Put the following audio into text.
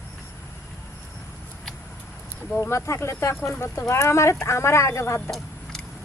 বৌমা থাকলে তো এখন বলতো আমার আগে ভাত দাও।